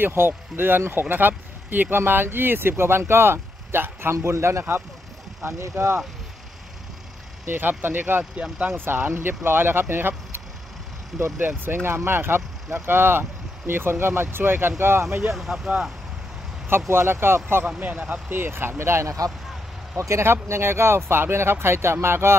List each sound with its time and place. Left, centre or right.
0.0 s speech: right
7.4 s speech: right
8.4 s speech: centre
8.7 s speech: right
15.3 s speech: centre
16.8 s speech: right
17.6 s speech: right